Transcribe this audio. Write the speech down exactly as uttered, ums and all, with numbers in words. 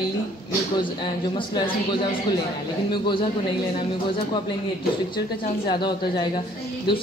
Mucosa जो muscularis mucosa उसको लेना है, लेकिन म्यूकोजा को नहीं लेना। म्यूकोजा को आप लेंगे तो स्ट्रिक्चर का चांस ज़्यादा होता जाएगा। दूसरा।